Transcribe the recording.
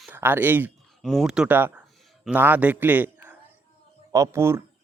আর এই মুহূর্তটা না দেখলে অপুর।